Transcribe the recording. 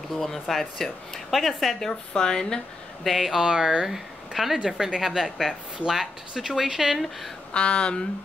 Blue on the sides too. Like I said, they're fun. They are kind of different. They have that flat situation.